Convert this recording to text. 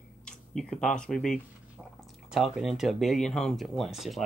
You could possibly be talking into a billion homes at once, just like.